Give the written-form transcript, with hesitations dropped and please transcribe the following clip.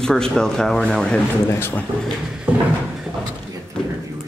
First bell tower, now we're heading to the next one.